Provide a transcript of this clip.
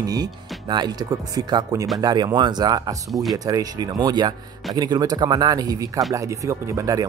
Na ilitakiwa kufika kwenye bandari ya Mwanza asubuhi ya tarehe 21, lakini kilomita kama 8 hivi kabla haijafika kwenye bandari ya